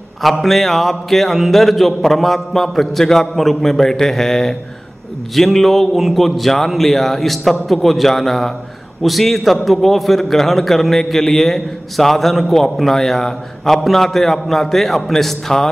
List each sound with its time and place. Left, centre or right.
0.2 s a man's voice: centre